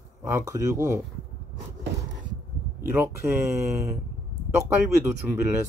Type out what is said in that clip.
아, 그리고 이렇게 떡갈비도 준비를 했어요.